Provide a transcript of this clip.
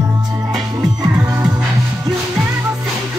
You never say.